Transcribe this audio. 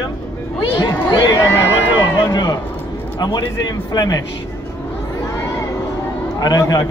Oui. Oui, okay, bonjour, bonjour. And what is it in Flemish? I don't think I